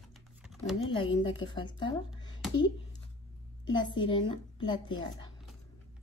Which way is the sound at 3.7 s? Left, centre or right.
Centre.